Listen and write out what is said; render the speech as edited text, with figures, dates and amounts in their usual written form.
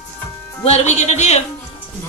What are we gonna do?